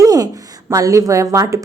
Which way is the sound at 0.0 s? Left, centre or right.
Right.